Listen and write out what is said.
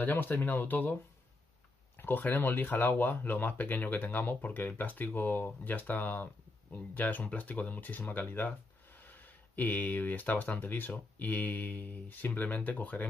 Hayamos terminado todo, cogeremos lija al agua, lo más pequeño que tengamos, porque el plástico ya es un plástico de muchísima calidad y está bastante liso, y simplemente cogeremos.